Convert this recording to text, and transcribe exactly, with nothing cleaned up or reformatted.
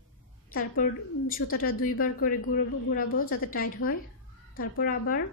তারপর সুতাটা দুইবার করে ঘুরাবো ঘুরাবো যাতে টাইট হয়। তারপর আবার।